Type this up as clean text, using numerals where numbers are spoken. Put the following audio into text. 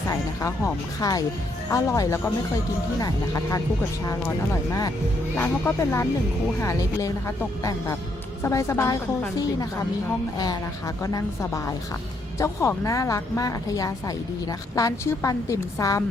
ใสนะคะ หอมไข่ อร่อยแล้วก็ไม่เคยกินที่ไหนนะคะ ทานคู่กับชาร้อนอร่อยมาก ร้านเขาก็เป็นร้านหนึ่งคูหาเล็กๆนะคะ ตกแต่งแบบสบายๆ cozy นะคะ มีห้องแอร์นะคะ ก็นั่งสบายค่ะ เจ้าของน่ารักมากอัธยาศัยดีนะคะ ร้านชื่อปันติ่มซำ